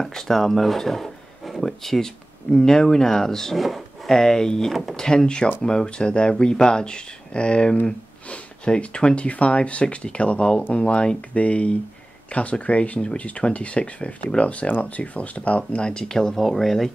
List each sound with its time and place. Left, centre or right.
0.0 s speech: centre
3.5 s speech: centre; by 15.8 s left
15.8 s speech: centre